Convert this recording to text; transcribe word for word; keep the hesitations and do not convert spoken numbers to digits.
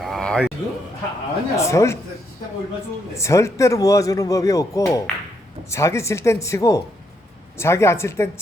아, 아니야. 절- 진짜 얼마 좋은데. 절대로 모아주는 법이 없고 자기 칠 땐 치고 자기 안 칠 땐.